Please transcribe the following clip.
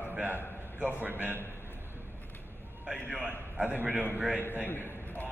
The bat. Go for it, man. How you doing? I think we're doing great. Thank you.